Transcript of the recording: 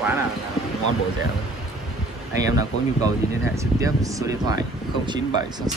Quá là ngon bổ rẻ rồi. Anh em nào có nhu cầu thì liên hệ trực tiếp số điện thoại 09766.